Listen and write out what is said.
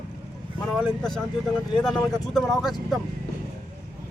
మన వాళ్ళు ఎంత శాంతియుతంగా అంటే లేదన్నా ఇంకా చూద్దాం, మన అవకాశం ఇద్దాం.